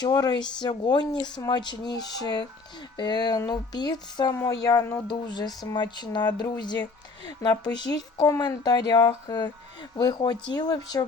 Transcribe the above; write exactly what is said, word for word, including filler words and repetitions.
Вчора і сьогодні смачніше. Е, ну, піца моя, ну, дуже смачна, друзі. Напишіть в коментарях, е, ви хотіли б, щоб